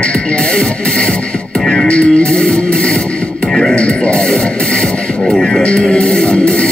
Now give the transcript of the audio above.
Grandfather, over and under.